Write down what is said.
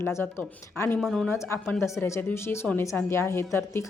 जातो आणि म्हणूनच आपण दसऱ्याच्या दिवशी सोने चांदी आहे तर ती.